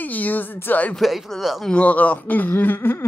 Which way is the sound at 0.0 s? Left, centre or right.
Left.